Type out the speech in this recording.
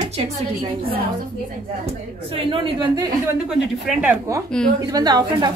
Sex design. So இன்னொன்று இது வந்து கொஞ்சம் டிஃப்ரெண்டா இருக்கும். இது வந்து of and half.